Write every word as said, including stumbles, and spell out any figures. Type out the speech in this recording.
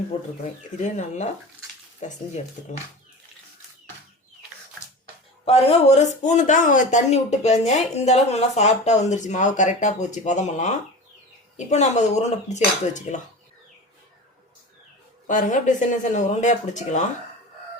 போட்டிருக்கிறேன். இதே நல்லா பிசைஞ்சு எடுத்துக்கலாம். பாருங்கள், ஒரு ஸ்பூனு தான் தண்ணி விட்டு பேஞ்சேன். இந்த அளவுக்கு நல்லா சாஃப்டாக வந்துருச்சு. மாவு கரெக்டாக போச்சு பதமெல்லாம். இப்போ நம்ம அதை உருண்டை பிடிச்சி எடுத்து வச்சுக்கலாம். பாருங்கள், இப்படி சின்ன சின்ன உருண்டையாக பிடிச்சிக்கலாம்.